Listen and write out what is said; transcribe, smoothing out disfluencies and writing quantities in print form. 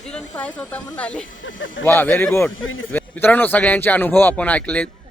पाय होता म्हणून आले. वा, व्हेरी गुड. मित्रांनो, सगळ्यांचे अनुभव आपण ऐकले.